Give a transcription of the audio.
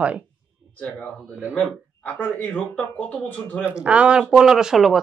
হয়। যাক আলহামদুলিল্লাহ। ম্যাম, আপনার এই রোগটা কত বছর ধরে আপনি? আমার 15-16 বছর।